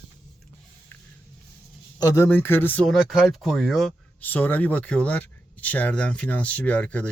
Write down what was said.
Adamın karısı ona kalp koyuyor. Sonra bir bakıyorlar, içeriden finansçı bir arkadaş.